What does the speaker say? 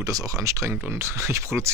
Das ist auch anstrengend und ich produziere.